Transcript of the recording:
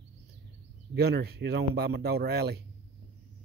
Gunner is owned by my daughter Allie.